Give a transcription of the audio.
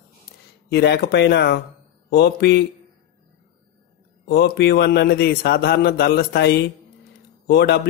ఈ రేఖ పైన OP1 అనేది సాధారణ ధరల స్థాయి, OW.